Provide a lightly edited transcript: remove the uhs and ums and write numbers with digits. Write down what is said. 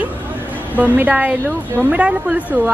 బొమ్మిడాయలు పులుసు.